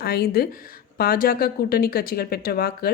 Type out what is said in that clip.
5. பாஜக கூட்டணி கட்சிகள் பெற்ற வாக்குகள்.